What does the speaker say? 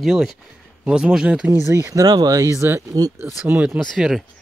Делать. Возможно, это не из-за их нрава, а из-за самой атмосферы.